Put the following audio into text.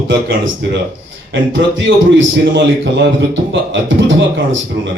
ಮುದ್ದಾಗಿ ಕಾಣಿಸ್ತೀರಾ. ಅಂಡ್ ಪ್ರತಿಯೊಬ್ರು ಈ ಸಿನಿಮಾಲಿ ಕಲಾವಿದರು ತುಂಬಾ ಅದ್ಭುತವಾಗಿ ಕಾಣಿಸಿದ್ರು ನನಗೆ.